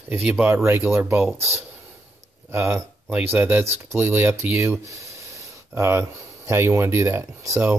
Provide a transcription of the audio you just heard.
if you bought regular bolts. Like I said, that's completely up to you how you want to do that. So.